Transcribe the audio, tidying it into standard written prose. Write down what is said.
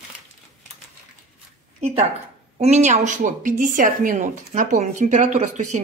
Итак, у меня ушло 50 минут. Напомню, температура 170.